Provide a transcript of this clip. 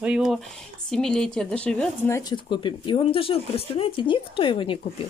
Свое семилетие доживет, значит, купим. И он дожил, представляете, никто его не купил.